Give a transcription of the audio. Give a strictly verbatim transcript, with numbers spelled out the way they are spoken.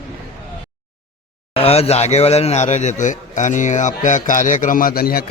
अ, जागेवाल्याला नारळ देतोय आणि आपल्या कार्यक्रमात आणि ह्या.